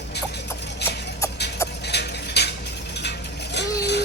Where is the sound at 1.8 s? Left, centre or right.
Left.